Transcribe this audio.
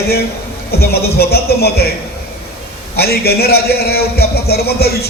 असं माझं स्वतःचं मत आहे. आणि गणराजावरती आपला सर्वांचा विश्वास.